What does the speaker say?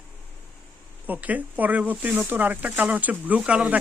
ওকে, পরবর্তী নতুন আরেকটা কালার হচ্ছে ব্লু কালার।